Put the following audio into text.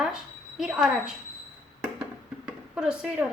Bir araç. Burası bir araç.